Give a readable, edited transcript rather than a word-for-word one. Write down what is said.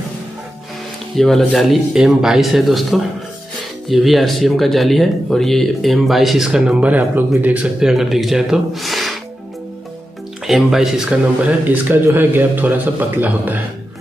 ये वाला जाली M22 है दोस्तों, ये भी RCM का जाली है और ये M22 इसका नंबर है, आप लोग भी देख सकते हैं अगर दिख जाए तो। M22 इसका नंबर है। इसका जो है गैप थोड़ा सा पतला होता है।